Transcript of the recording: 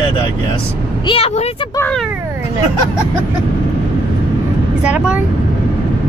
I guess. Yeah, but it's a barn. Is that a barn?